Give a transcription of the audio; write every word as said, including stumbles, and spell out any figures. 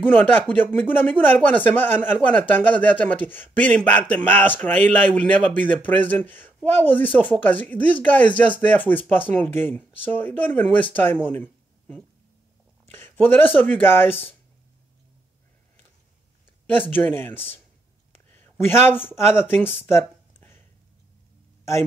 Miguna anataka kuja. Miguna Miguna alikuwa anasema an- alikuwa anatangaza the other time ati peeling back the mask, Raila will never be the president. Why was he so focused? This guy is just there for his personal gain. So you don't even waste time on him. For the rest of you guys, let's join hands. We have other things that.